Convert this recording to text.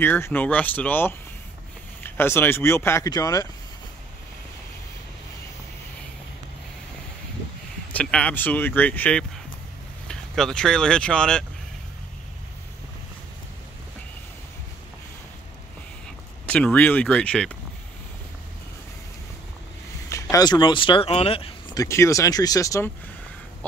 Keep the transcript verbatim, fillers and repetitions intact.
Here, no rust at all. Has a nice wheel package on it. It's in absolutely great shape. Got the trailer hitch on it. It's in really great shape. Has remote start on it, the keyless entry system.